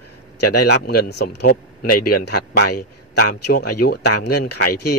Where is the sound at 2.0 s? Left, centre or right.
Left.